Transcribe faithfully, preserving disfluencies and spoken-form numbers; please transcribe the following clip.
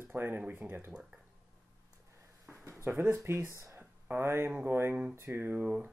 Playing and we can get to work. So for this piece, I am going to